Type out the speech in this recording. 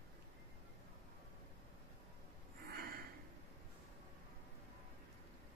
(no speech)